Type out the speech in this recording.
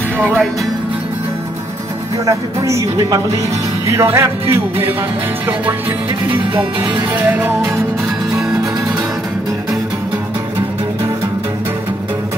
You're right. You don't have to agree with my beliefs. You don't have to wear my beliefs. Don't worship if you don't believe at all.